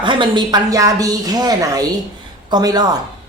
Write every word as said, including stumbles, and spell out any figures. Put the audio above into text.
ให้มันมีปัญญาดีแค่ไหน ก็ไม่รอด